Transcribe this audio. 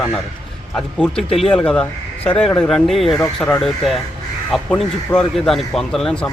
అన్నారు. అది పూర్తిగా తెలియాలి కదా. సరే ఇక్కడికి రండి ఏడో ఒకసారి అడిగితే అప్పటి నుంచి ఇప్పటివరకు దానికి పొంతలేని.